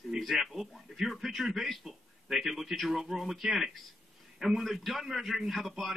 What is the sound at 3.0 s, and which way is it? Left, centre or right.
A man's voice, centre.